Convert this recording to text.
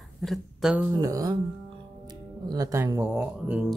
Thứ tư nữa là toàn bộ.